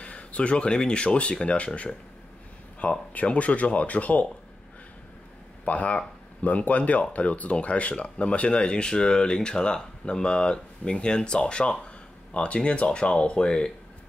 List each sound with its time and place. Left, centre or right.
0.0 s speech: left
5.7 s speech: left